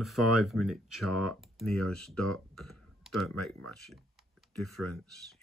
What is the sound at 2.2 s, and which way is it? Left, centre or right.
Speech, right.